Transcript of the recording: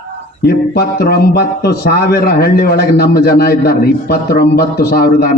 29,000 ಹಳ್ಳಿ ಒಳಗೆ ನಮ್ಮ ಜನ ಇದ್ದಾರೆ. 29,000.